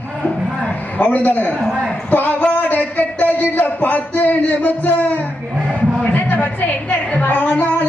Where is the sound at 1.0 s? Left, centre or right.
Left.